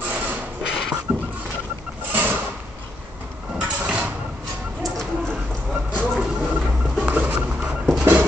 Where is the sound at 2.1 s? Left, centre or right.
Right.